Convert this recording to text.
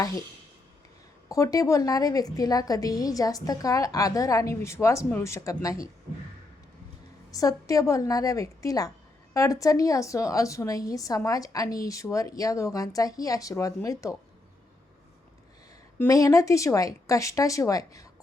आहे. खोटे बोलणाऱ्या व्यक्तीला कधीही जास्त काळ आदर आणि विश्वास मिळू शकत नाही. सत्य बोलणाऱ्या व्यक्तीला अडचणी असूनही समाज आणि ईश्वर या दोघांचाही आशीर्वाद मिळतो. मेहनतीशिवाय, कष्टाशिवाय.